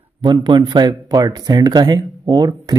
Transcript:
1.5 part sand का है और 3।